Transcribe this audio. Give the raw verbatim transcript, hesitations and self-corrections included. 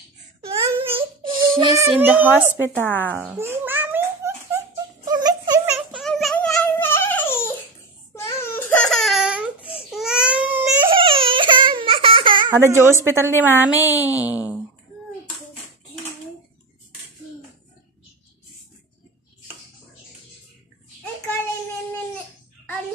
Mommy. She's in the hospital. Mommy. Ada di hospital ni Mami.